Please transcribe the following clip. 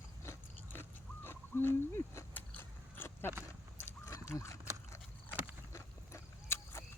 แซ่บ